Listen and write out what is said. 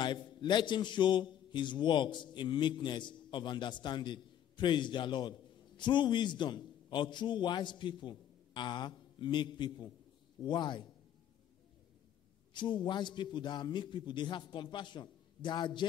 Let him show his works in meekness of understanding. Praise the Lord. True wisdom or true wise people are meek people. Why? True wise people that are meek people, they have compassion. They are